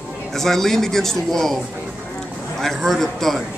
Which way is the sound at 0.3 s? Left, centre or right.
Centre.